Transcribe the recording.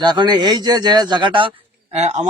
যার কারণে এই যে জায়গাটা।